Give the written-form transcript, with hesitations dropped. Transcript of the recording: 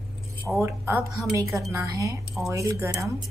और अब हमें करना है ऑयल गरम।